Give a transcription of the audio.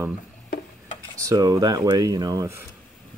So that way, you know, if